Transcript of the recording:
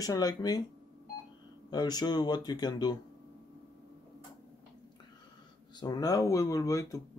Like me, I will show you what you can do. So now we will wait to